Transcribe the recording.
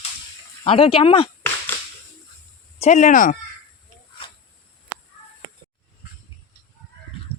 അവിടെ നോക്കി അമ്മ ചെല്ലണോ?